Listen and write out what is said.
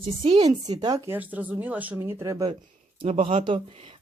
Ці сіянці, так, я ж зрозуміла, що мені треба набагато.